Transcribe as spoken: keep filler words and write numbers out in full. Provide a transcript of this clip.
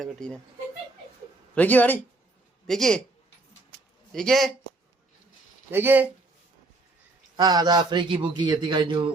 പട്ടീനെ. ഫ്രീക്കി വാടി, freaky, freaky, freaky. ആ, അതാ ഫ്രീക്കി ബുക്കി എത്തിക്കഴിഞ്ഞു.